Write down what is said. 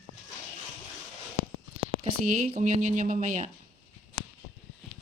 Kasi communion niya mamaya.